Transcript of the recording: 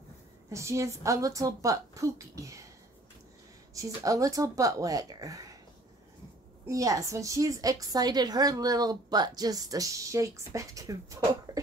And she is a little butt pookie. She's a little butt wagger. Yes, when she's excited, her little butt just shakes back and forth.